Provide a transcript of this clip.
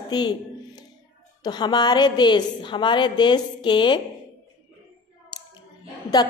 तो हमारे देश के।